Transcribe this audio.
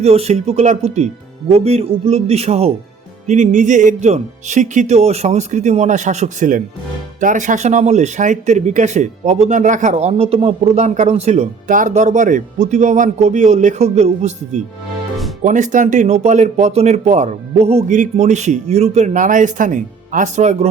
ও শিল্পকলার প্রতি গভীর উপলব্ধি সহ তিনি নিজে একজন শিক্ষিত ও সংস্কৃতিমনা শাসক ছিলেন। তার শাসনামলে সাহিত্যের বিকাশে অবদান রাখার অন্যতম প্রধান কারণ ছিল তার দরবারে প্রতিভাবান কবি ও লেখকদের উপস্থিতি। কনস্টান্টিনোপলের পতনের পর বহু গ্রিক মনীষী ইউরোপের নানা স্থানে আশ্রয় গ্রহণ।